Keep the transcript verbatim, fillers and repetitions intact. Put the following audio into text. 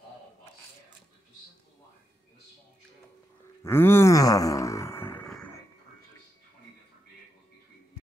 Mmm.